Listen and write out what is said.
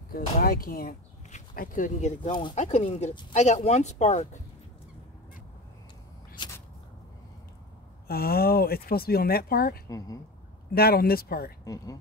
Because I couldn't get it going. I couldn't even get it. I got one spark. Oh, it's supposed to be on that part? Mm-hmm. Not on this part. Mm-hmm.